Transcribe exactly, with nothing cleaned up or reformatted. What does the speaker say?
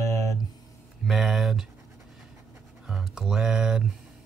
Mad, uh, glad.